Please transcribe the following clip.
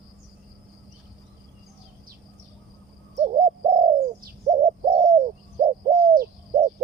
(no speech)